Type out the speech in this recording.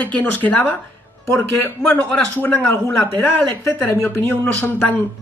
Que nos quedaba, porque, bueno, ahora suenan algún lateral, etcétera. En mi opinión no son tan